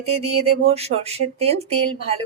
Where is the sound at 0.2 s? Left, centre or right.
Right.